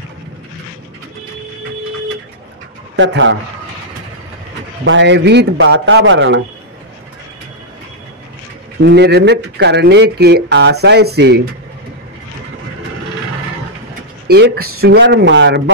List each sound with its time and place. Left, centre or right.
3.0 s a man's voice: right
4.8 s a man's voice: right
8.8 s speech: right
14.2 s a man's voice: right